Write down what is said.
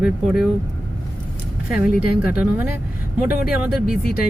পরেও family time কাটানো, মানে মোটামুটি আমাদের বিজি টাইম।